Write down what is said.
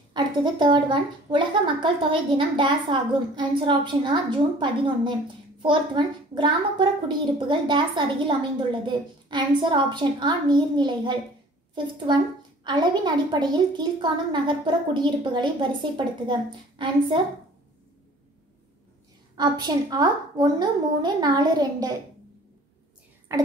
அடுத்தது third one, உலக மக்கள் தொகை தினம் டேஸ் ஆகும். Answer option ஆ June 11. Fourth one, கிராமப்புற குடியிருப்புகள் டேஸ் அருகில் அமைந்துள்ளது. ஆன்சர் ஆப்ஷன் ஆ நீர்நிலைகள். ஃபிஃப்த் ஒன், அளவின் அடிப்படையில் கீழ்காணும் நகர்ப்புற குடியிருப்புகளை வரிசைப்படுத்துக. ஆன்சர் ஆப்ஷன் ஆ 1 3 4 2.